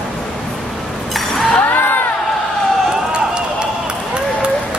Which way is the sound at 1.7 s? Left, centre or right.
Left.